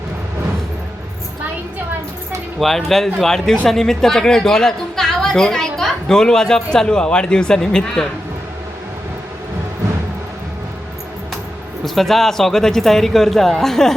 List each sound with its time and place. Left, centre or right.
2.6 s speech: centre
11.9 s a man's voice: centre